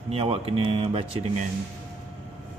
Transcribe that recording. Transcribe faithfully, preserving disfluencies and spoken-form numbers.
Ni awak kena baca dengan.